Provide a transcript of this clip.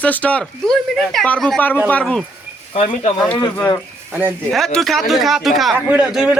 চেষ্টার। 2 মিনিট। পারবো, পারবো, পারবো। কয় মিনিট আমার? হ্যাঁ, তুই খা, তুই খা, তুই খা। 1 মিনিট, 2 মিনিট।